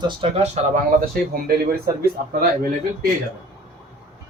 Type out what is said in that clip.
টাকা, সারা বাংলাদেশে home delivery service আপনারা অ্যাভেলেবেল পেয়ে যাবেন।